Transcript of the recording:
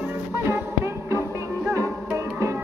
When that fickle finger of fate.